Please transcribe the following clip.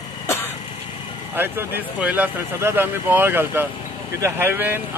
आयचो दीस पळयला आसतना सदांच आमी बोवाळ घालता कित्याक हायवेन.